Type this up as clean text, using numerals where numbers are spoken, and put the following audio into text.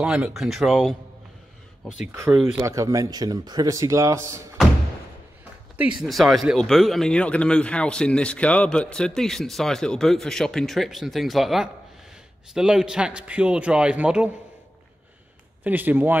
Climate control, obviously cruise like I've mentioned, and privacy glass. Decent sized little boot. I mean, you're not going to move house in this car, but a decent sized little boot for shopping trips and things like that. It's the low tax PureDrive model, finished in white.